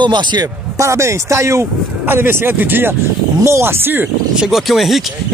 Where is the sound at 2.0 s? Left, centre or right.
Right.